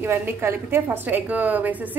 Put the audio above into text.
ఇవన్నీ కలిపితే first egg వేసేసి.